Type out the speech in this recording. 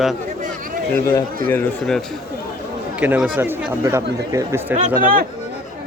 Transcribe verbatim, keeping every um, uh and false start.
রেলবাজার হাট থেকে রসুনের কেনা বেচার আপডেট আপনাদেরকে বিস্তারিত জানাবো।